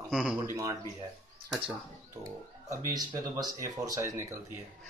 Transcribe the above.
हूँ, वो डिमांड भी है। अच्छा। तो अभी इस पे तो बस A4 size निकलती है।